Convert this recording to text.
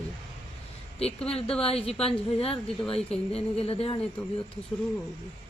تے اک میری دوائی جی 5000 دی دوائی کہندے نیں کہ لدھیانے توں وی اوتھوں شروع ہوؤ گی۔